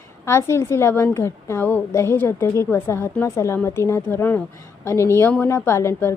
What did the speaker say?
આ સિલસિલાબંધ ઘટનાઓ દહેજ ઔદ્યોગિક વસાહતમાં સલામતીના ધોરણો અને નિયમોના પાલન પર.